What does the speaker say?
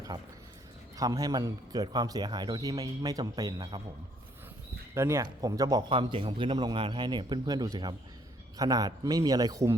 ครับ ทำให้มันเกิดความเสียหายโดยที่ไม่จำเป็นนะครับผม แล้วเนี่ยผมจะบอกความเจ๋งของพื้นดำรงงานให้เนี่ยเพื่อนๆดูสิครับ ขนาดไม่มีอะไรคุม